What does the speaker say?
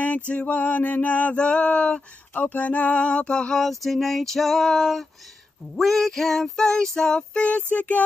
To one another, open up our hearts to nature. We can face our fears together.